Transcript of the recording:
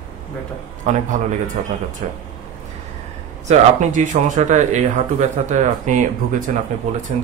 Better. অনেক ভালো লেগেছে আপনার কাছে। স্যার, আপনি যে সমস্যাটা, এই হাঁটু ব্যথাটা আপনি ভুগেছেন, আপনি বলেছেন।